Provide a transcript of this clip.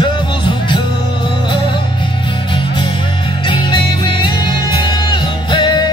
Troubles will come, and they will.